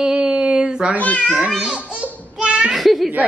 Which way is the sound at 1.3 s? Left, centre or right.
Right.